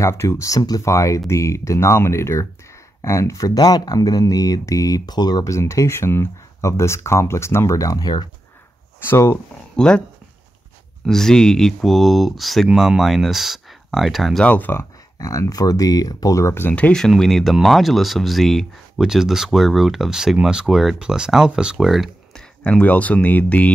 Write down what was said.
Have to simplify the denominator. And for that, I'm going to need the polar representation of this complex number down here. So let z equal sigma minus I times alpha. And for the polar representation, we need the modulus of z, which is the square root of sigma squared plus alpha squared. And we also need the